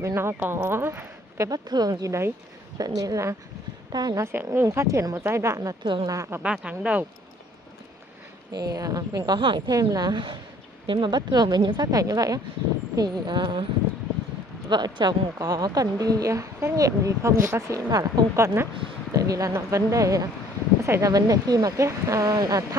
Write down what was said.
Vì nó có cái bất thường gì đấy dẫn đến là thai nó sẽ ngừng phát triển ở một giai đoạn mà thường là ở 3 tháng đầu. Thì mình có hỏi thêm là nếu mà bất thường về nhiễm sắc thể như vậy á, thì vợ chồng có cần đi xét nghiệm gì không, thì bác sĩ bảo là không cần á, tại vì là nó xảy ra vấn đề khi mà là thai.